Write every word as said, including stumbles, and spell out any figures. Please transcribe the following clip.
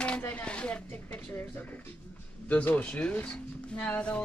Hands, I know. You have to take a picture. They're so cool. Those little shoes? No, the